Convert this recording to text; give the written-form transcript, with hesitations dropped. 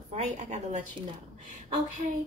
Right? I gotta let you know. Okay?